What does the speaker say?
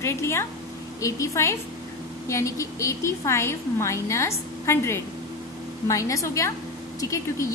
लिया 85, यानी कि 85 माइनस 100 माइनस हो गया, ठीक है, क्योंकि।